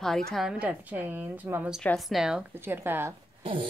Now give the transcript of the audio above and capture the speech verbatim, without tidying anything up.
Potty time and diaper change. Mama's dressed now because she had a bath.